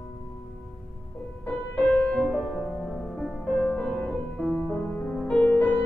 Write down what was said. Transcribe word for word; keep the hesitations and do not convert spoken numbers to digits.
(no speech)